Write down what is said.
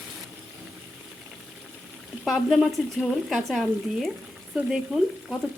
পাবদা মাছের ঝোল কাঁচা আম দিয়ে। তো দেখুন কত।